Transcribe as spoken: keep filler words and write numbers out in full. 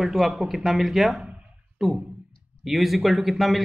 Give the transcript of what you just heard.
To आपको कितना मिल गया, two. U is equal to कितना मिल